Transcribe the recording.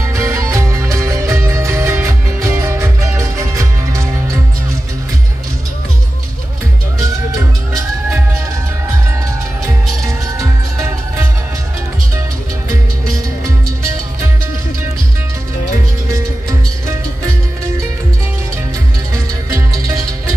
(no speech)